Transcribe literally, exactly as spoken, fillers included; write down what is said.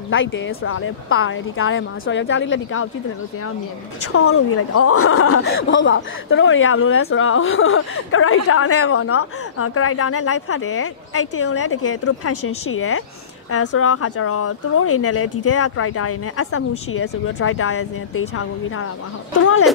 လိုက်တယ်ဆိုတာလည်းပါတယ်ဒီကားထဲမှာ။ဆိုတော့ယောက်ျားလေးလည်းဒီကားကိုကြည့်တယ်လို့ဇင်အောင်မြင်တယ်ချောလို့ရေးလိုက်တော့မဟုတ်ပါဘူး။သူတို့တွေကဘယ်လိုလဲဆိုတော့ character နဲ့ပေါ့နော် character နဲ့ လိုက်ဖက်တယ်။ acting ကိုလည်းတကယ်သူတို့ passion ရှိတယ်အဲဆိုတော့ခါကျတော့သူတို့တွေနဲ့လည်းဒီတဲက character တွေနဲ့အဆက်မှုရှိရဲဆိုပြီးတော့ director ရဲ့ဇင်တေချာကိုရေးထားတာပါ။ဟုတ်သူတို့ကလည်း။